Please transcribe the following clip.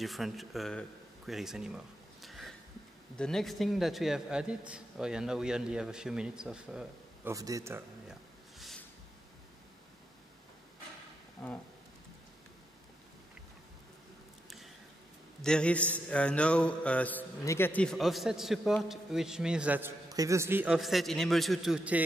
Different queries anymore. The next thing that we have added, oh yeah, now we only have a few minutes of data. Yeah. There is now negative offset support, which means that previously offset enables you to